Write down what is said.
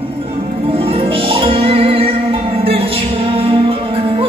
Şimdi çok.